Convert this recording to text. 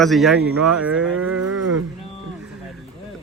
สิยังอีกเนาะเออ พี่น้องสบายดีเด้อ